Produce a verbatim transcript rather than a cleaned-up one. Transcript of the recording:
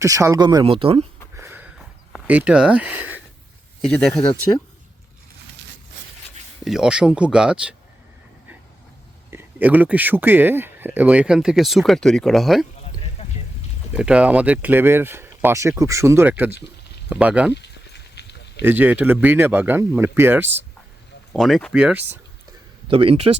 শালগমের মতন। এটা এই যে দেখা যাচ্ছে, এই যে অসংখ্য গাছ, এগুলোকে শুকিয়ে এবং এখান থেকে সুকার তৈরি করা হয়। এটা আমাদের ক্লেবের পাশে খুব সুন্দর একটা বাগান। এই যে এটা হলো বিনে বাগান, মানে পিয়ার্স, অনেক পিয়ার্স। তবে ইন্টারেস্ট।